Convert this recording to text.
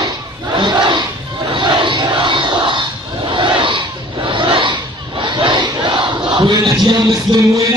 وينك يا مسلم وينك؟